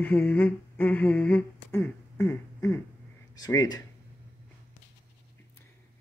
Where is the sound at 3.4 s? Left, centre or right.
Centre.